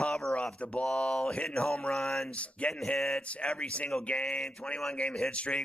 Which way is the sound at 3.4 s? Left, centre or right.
Left.